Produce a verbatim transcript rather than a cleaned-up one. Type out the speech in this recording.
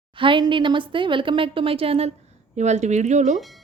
Hi అండి, నమస్తే. Welcome back to my channel. ఇవాళ వీడియోలో.